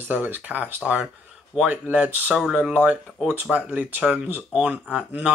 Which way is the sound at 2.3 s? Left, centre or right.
Centre.